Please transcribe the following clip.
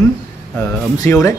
Ấm siêu đấy.